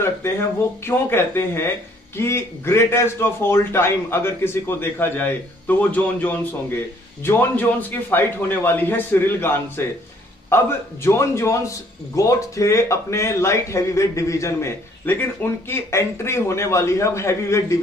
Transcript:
रखते हैं वो क्यों कहते हैं कि greatest of all time अगर किसी को देखा जाए तो वो जॉन जोन्स होंगे। जॉन जोन्स की फाइट होने वाली है सिरिल गान से। अब जॉन जोन्स गोट थे अपने light heavyweight division में, लेकिन उनकी एंट्री होने वाली है अब हैवीवेट।